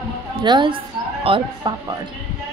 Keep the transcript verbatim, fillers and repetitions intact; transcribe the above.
रस और पापड़।